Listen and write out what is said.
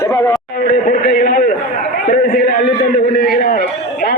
பொருட்களால் பிரைசுகளை அள்ளி தந்து கொண்டிருக்கிறார்.